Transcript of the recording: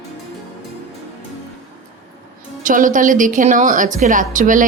চলো তাহলে দেখে নাও আজকে রাত্রিবেলা।